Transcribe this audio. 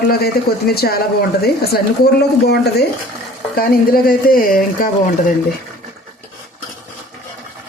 కూరలోకి అయితే కొత్తిమీర చాలా బాగుంటుంది. అసలు అన్ని కూరలోకి బాగుంటుంది, కానీ ఇందులోకి అయితే ఇంకా బాగుంటుందండి.